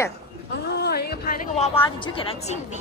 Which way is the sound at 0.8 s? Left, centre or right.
Left.